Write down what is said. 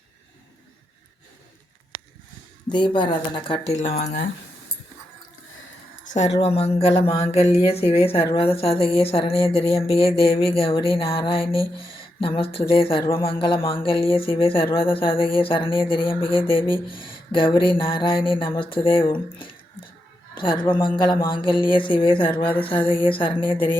தீபாராதனை காட்டிடலாம் வாங்க. சர்வமங்கள மாங்கல்ய சிவே சர்வாத சாதகிய சரண்ய திரியம்பிகை தேவி கௌரி நாராயணி நமஸ்துதே. சர்வமங்கள மாங்கல்ய சிவே சர்வாத சாதகிய சரண்ய திரியம்பிகை தேவி கௌரி நாராயணி நமஸ்துதே. சர்வமங்கள மாங்கல்ய சிவே சர்வாத சாதகிய சரண்ய திரிய.